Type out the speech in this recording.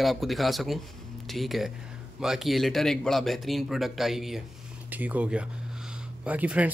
आपको दिखा सकूँ, ठीक है। बाकी ये लिटर एक बड़ा बेहतरीन प्रोडक्ट I हुई है, ठीक हो गया। बाकी फ्रेंड्स।